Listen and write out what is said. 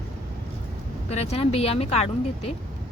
तर याच्या ना बिया मी काढून घेते.